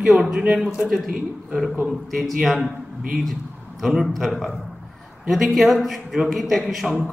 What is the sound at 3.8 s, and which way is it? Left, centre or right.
Speech, centre.